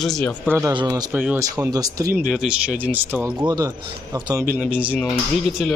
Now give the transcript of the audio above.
Друзья, в продаже у нас появилась Honda Stream 2011 года. Автомобиль на бензиновом двигателе.